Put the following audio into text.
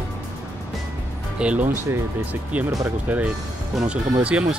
El 11 de septiembre, para que ustedes conozcan. Como decíamos,